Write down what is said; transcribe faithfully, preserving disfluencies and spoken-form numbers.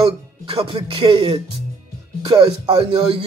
Complicate it, 'cause I know you.